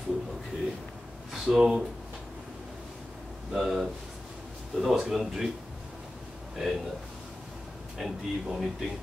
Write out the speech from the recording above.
Food, okay. So the dog was given drip and anti-vomiting.